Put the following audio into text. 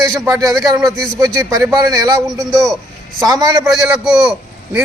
Telugu Desam party అధికారంలో తీసుకొచ్చి పరిపాలన ఎలా ఉంటుందో సామాన్య ప్రజలకు.